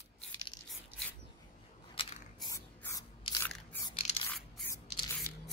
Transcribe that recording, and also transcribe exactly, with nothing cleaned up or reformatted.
(no speech)